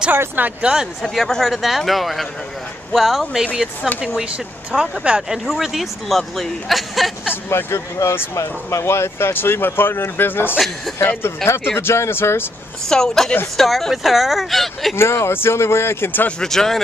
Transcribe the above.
Guitars Not Guns. Have you ever heard of them? No, I haven't heard of that. Well, maybe it's something we should talk about. And who are these lovely? This is my good, my wife, actually, my partner in business. Half the vagina's hers. So did it start with her? No, it's the only way I can touch vagina.